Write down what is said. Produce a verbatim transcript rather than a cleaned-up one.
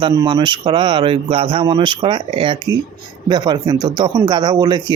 মানুষ করা আর ওই গাধা মানুষ করা একই ব্যাপার কিন্তু। তখন গাধা বলে কি।